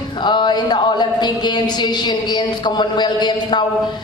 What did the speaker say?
In the Olympic Games, Asian Games, Commonwealth Games, now.